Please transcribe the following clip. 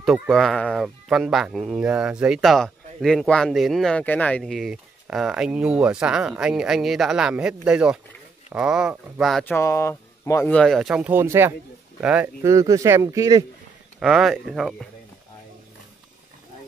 Tục văn bản giấy tờ liên quan đến cái này thì anh Nhu ở xã anh ấy đã làm hết đây rồi. Đó, và cho mọi người ở trong thôn xem. Đấy, cứ xem kỹ đi. Đấy.